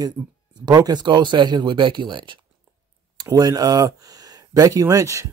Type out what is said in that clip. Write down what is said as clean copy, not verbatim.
Broken Skull Sessions with Becky Lynch. When Becky Lynch